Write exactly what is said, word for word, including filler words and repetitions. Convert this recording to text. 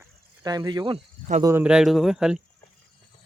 Time થઈ ગયો કોણ. હા, તો તમે રાયડું તમે ખાલી.